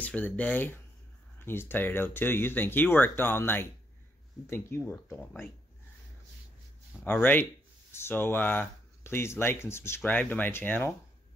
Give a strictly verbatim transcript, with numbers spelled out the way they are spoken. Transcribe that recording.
For the day. He's tired out too. You think he worked all night. You think you worked all night. All right. So uh, please like and subscribe to my channel.